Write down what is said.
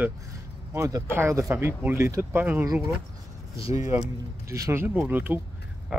Moi, de père de famille, pour les tout père un jour là, j'ai changé mon auto.